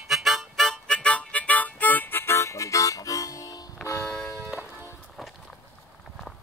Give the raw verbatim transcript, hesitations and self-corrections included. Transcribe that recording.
Quality.